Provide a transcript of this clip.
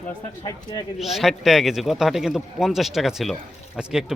60 টাকা কেজি। গত হাটে কিন্তু 50 টাকা ছিল, আজকে একটু।